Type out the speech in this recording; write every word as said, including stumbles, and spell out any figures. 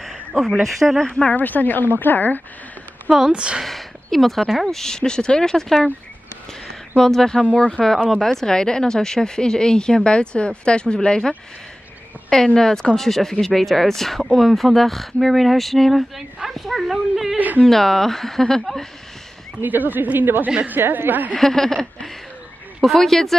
Over mijn les vertellen. Maar we staan hier allemaal klaar. Want iemand gaat naar huis. Dus de trailer staat klaar. Want wij gaan morgen allemaal buiten rijden. En dan zou chef in zijn eentje buiten of thuis moeten blijven. En uh, het kwam dus eventjes beter uit om hem vandaag meer mee naar huis te nemen. I'm so lonely. Nou. Niet alsof hij vrienden was met chef, maar... Hoe vond je het?